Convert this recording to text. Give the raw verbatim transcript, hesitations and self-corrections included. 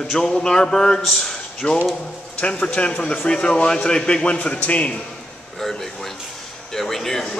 Joel Narbergs. Joel, ten for ten from the free throw line today. Big win for the team. Very big win. Yeah, we knew.